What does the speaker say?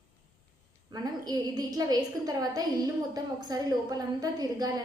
మనం ఇది ఇట్లా వేసుకున్న తర్వాత ఇల్లు మొత్తం ఒకసారి లోపలంతా తిరగాలి.